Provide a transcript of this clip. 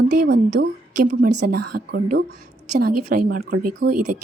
ಒಂದೇ ಒಂದು ಕೆಂಪು ಮೆಣಸನ್ನು ಹಾಕ್ಕೊಂಡು ಚೆನ್ನಾಗಿ ಫ್ರೈ ಮಾಡ್ಕೊಳ್ಬೇಕು. ಇದಕ್ಕೆ.